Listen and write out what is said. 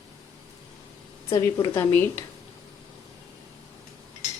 चवीपुरता मीठ.